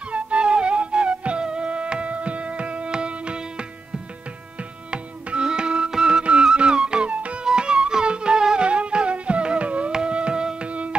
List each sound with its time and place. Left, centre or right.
0.1 s music: right
4.9 s music: right
8.6 s carnatic music: right
9.9 s music: right
10.7 s music: right